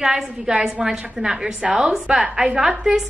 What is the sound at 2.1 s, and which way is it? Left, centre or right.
Speech, right.